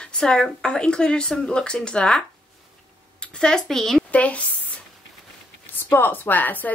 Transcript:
So I've included some looks into that. First being this sportswear. So